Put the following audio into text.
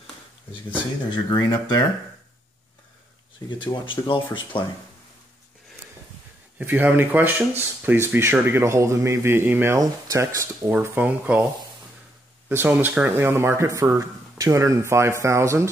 As you can see, there's your green up there. So you get to watch the golfers play. If you have any questions, please be sure to get a hold of me via email, text, or phone call. This home is currently on the market for $205,000.